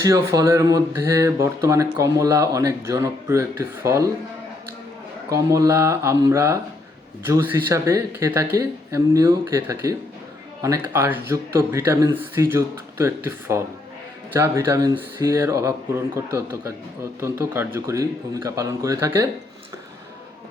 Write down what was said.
দেশীয় ফলের মধ্যে বর্তমানে কমলা অনেক জনপ্রিয় একটি ফল। কমলা আমরা জুস হিসাবে খেয়ে থাকি, এমনিও খেয়ে থাকি। অনেক আঁশযুক্ত ভিটামিন সি যুক্ত একটি ফল, যা ভিটামিন সি এর অভাব পূরণ করতে অত্যন্ত কার্যকরী ভূমিকা পালন করে থাকে।